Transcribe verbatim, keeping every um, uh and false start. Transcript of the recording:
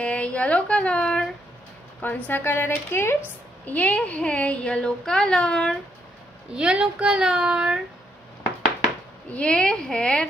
Yellow colour. कौन सा colour है किड्स? ये है yellow colour, yellow colour. ये है।